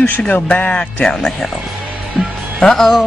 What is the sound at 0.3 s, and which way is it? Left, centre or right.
Speech, left.